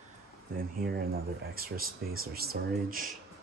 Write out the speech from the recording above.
Then here, another extra space or storage.